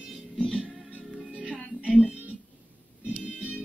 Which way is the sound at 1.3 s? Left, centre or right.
Right.